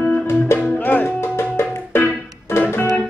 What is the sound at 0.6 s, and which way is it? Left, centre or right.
Music, left.